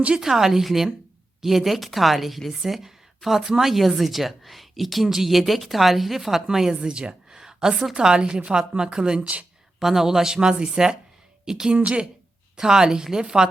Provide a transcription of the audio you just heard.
İkinci talihlim, yedek talihlisi Fatma Yazıcı. İkinci yedek talihli Fatma Yazıcı. Asıl talihli Fatma Kılınç bana ulaşmaz ise ikinci talihli Fatma.